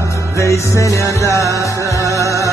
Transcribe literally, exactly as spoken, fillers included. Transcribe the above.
Lei se n'è andata.